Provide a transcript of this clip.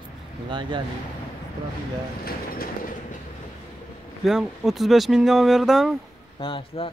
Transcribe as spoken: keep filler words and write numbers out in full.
Langali, profillar. Bu ham o'ttiz besh mingdan olib berdimi? Ha, shular.